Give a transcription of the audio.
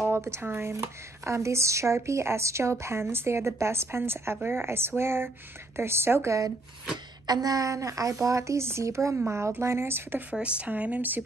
All the time. These Sharpie S-Gel pens, they are the best pens ever. I swear, they're so good. And then I bought these Zebra Mildliners for the first time. I'm super